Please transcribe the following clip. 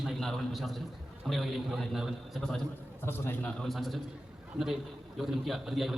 ആയിരിക്കുന്ന റവറന്റ് വിശ്വാസച്ചൻ, നമ്മുടെ ഇടവകയിലെ പുരോഹിതനായിരിക്കുന്ന റവറന്റ് സെപ്രസാദച്ചൻ, സഹശ്രൂഷനായിരിക്കുന്ന റവറന്റ് സാൻസച്ചൻ, ഇന്നത്തെ യോഗത്തിന്റെ മുഖ്യ അതിഥിയായി.